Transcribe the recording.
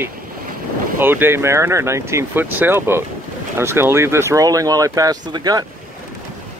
O'Day Mariner 19-foot sailboat. I'm just going to leave this rolling while I pass through the gut.